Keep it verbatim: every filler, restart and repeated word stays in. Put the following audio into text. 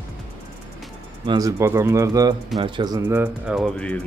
Mənzil Badamdarda, mərkəzində, əla bir yerində.